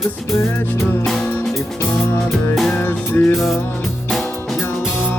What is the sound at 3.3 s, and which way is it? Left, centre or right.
Music, centre.